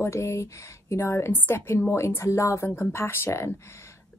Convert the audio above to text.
Body, you know, and stepping more into love and compassion.